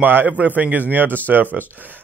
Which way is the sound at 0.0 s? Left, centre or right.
Right.